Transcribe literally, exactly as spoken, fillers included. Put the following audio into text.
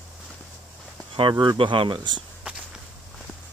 Harbor, Bahamas.